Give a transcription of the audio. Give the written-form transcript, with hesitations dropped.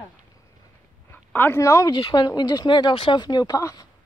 I don't know, we just made ourselves a new path.